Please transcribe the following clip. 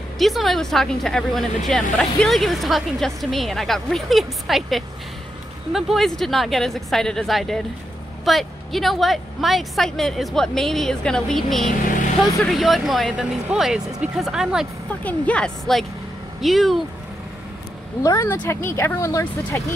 Dieselnoi was talking to everyone in the gym, but I feel like he was talking just to me, and I got really excited. And the boys did not get as excited as I did. But you know what? My excitement is what maybe is gonna lead me closer to Yodmoi than these boys, is because I'm like, fucking yes. Like, you learn the technique, everyone learns the technique.